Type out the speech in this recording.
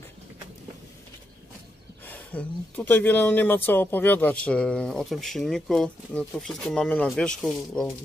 Tutaj wiele nie ma co opowiadać o tym silniku. No to wszystko mamy na wierzchu, bo